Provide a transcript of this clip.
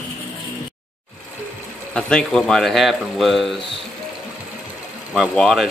I think what might have happened was my wattage